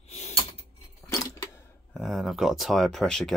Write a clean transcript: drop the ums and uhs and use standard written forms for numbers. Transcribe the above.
And I've got a tyre pressure